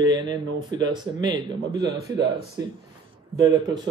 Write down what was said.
Bene, non fidarsi è meglio, ma bisogna fidarsi delle persone.